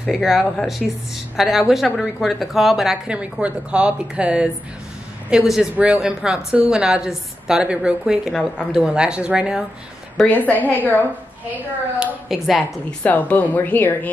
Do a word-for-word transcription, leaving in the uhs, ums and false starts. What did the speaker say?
Figure out how she's, I, I wish I would have recorded the call, but I couldn't record the call because it was just real impromptu and I just thought of it real quick, and I, I'm doing lashes right now. Bria say, hey girl. Hey girl. Exactly. So boom, we're here.